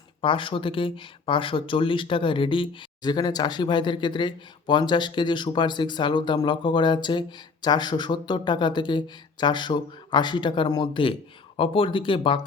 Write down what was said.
500 থেকে 540 টাকা রেডি, যেখানে চাষি ভাইদের ক্ষেত্রে 50 KG super six আলুর দাম লক্ষ্য করা যাচ্ছে 470 টাকা থেকে 480 টাকার মধ্যে। অপরদিকে।